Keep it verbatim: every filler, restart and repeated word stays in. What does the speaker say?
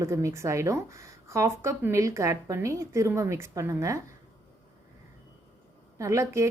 உங்களுக்கு மிக்ஸ் ஆகிடும். Half cup milk add பண்ணி திரும்ப மிக்ஸ் பண்ணுங்கள். நல்லா கேக்.